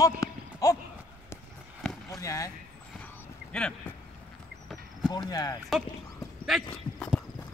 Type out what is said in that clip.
Hop, hop. Výborně. Jedem. Výborně. Hop. Teď.